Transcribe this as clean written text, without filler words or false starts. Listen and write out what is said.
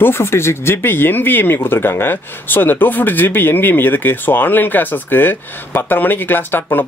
256 GB NVMe கொடுத்துருக்காங்க. So இந்த 250 GB NVMe எதுக்கு? ஸோ ஆன்லைன் கிளாஸஸ்க்கு 10:30 மணிக்கு கிளாஸ் ஸ்டார்ட் பண்ண.